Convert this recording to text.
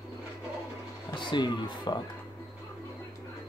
I see you, you fuck.